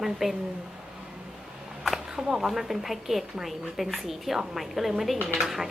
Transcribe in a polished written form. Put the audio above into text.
มันเป็น เขาบอกว่ามันเป็นแพ็กเกจใหม่ มันเป็นสีที่ออกใหม่ก็เลยไม่ได้อยู่ในราคา